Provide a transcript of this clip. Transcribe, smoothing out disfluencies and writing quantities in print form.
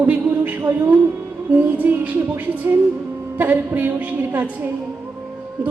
কবিগুরু স্বয়ং নিজে এসে বসেছেন তার প্রেয়সীর কাছে।